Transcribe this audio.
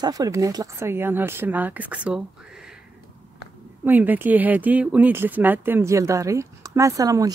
تعرفوا البنات القصريه نهار الجمعة كسكسو. المهم بانت لي هادي ونيدلت مع ال thème ديال داري مع salle à manger.